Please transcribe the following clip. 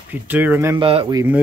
If you do remember, we